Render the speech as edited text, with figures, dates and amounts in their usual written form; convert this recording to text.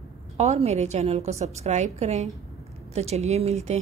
और मेरे चैनल को सब्सक्राइब करें। तो चलिए मिलते हैं।